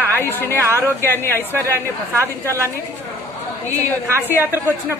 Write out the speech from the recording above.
ఆయుష్ని, ఆరోగ్యాన్ని, ఐశ్వర్యాన్ని ప్రసాదించాలని ఈ కాశీయాత్రకు వచ్చిన.